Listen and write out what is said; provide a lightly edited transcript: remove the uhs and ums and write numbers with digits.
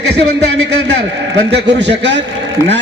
कसे बंद आम्ही करणार? बंद करू शकत नाही.